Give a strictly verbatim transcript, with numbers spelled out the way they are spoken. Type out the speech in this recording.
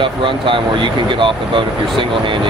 Enough runtime where you can get off the boat if you're single-handed.